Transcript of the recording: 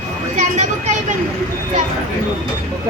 చందా బుక్ అయిపోయింది.